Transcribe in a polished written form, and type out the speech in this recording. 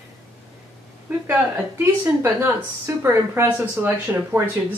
We've got a decent but not super impressive selection of ports here.